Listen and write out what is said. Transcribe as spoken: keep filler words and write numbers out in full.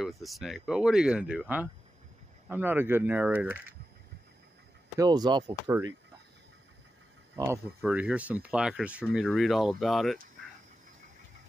With the snake. But what are you gonna do, huh? I'm not a good narrator. Hill's awful pretty. Awful pretty. Here's some placards for me to read all about it.